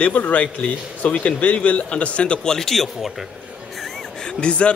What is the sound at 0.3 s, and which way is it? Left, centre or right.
A man's voice, left.